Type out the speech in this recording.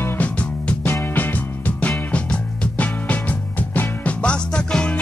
Basta con